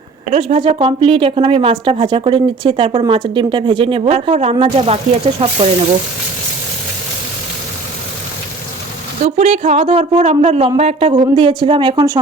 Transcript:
ঢেঁড়স ভাজা কমপ্লিট। এখন আমি মাছটা ভাজা করে নিচ্ছি, তারপর মাছের ডিমটা ভেজে নেব, তারপর রান্না যা বাকি আছে সব করে নেব। দুপুরে খাওয়া দাওয়ার পর আমরা লম্বা একটা ঘুম দিয়েছিলাম। এখন।